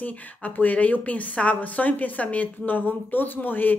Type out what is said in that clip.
A poeira. Aí eu pensava, só em pensamento, nós vamos todos morrer.